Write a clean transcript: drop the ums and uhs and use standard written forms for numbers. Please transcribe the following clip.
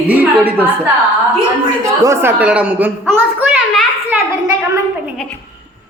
Key பொடி தோசை. தோசை சாப்பிட்டலடா முகுந்த்? உங்க ஸ்கூல்ல மேத்ஸ் லேப் இருந்தா கமெண்ட் பண்ணுங்க.